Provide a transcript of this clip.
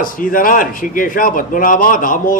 Sridhara Rishikesha Padmanabha Thamo.